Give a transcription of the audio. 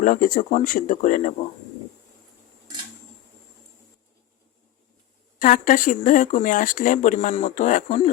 কিছুক্ষণ সিদ্ধ করে নেব। শাকটা সিদ্ধ হয়ে কমে আসলে পরিমাণ মতো এখন